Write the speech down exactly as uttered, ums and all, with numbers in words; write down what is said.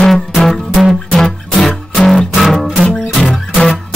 (no speech)